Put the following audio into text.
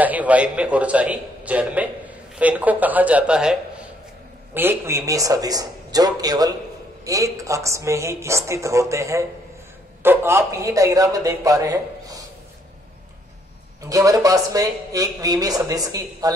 चाहे वाई में और चाहे जेड में। तो इनको कहा जाता है एक विमीय सदिश, जो केवल एक अक्ष में ही स्थित होते हैं। तो आप यही डायग्राम में देख पा रहे हैं, ये हमारे पास में एक विमीय सदिश की।